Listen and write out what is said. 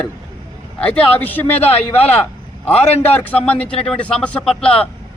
అయితే ఆ విషయం మీద ఇవాళ R&Rకి సంబంధించినటువంటి సమస్య పట్ల